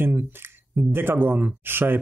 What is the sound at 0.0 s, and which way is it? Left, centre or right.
Speech, right.